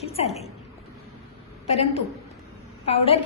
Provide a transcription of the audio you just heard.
चालेल, परंतु पावडर.